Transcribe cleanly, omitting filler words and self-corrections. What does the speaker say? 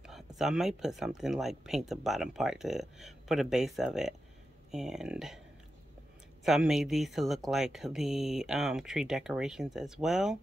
So I might put something like paint the bottom part for the base of it. And so I made these to look like the tree decorations as well.